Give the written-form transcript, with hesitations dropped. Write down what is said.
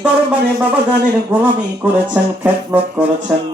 দরবারে বাবা জানের গোলামি করেছেন, খেদমত করেছেন।